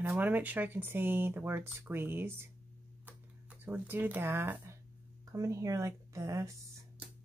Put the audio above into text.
And I want to make sure I can see the word squeeze. So we'll do that. Come in here like this.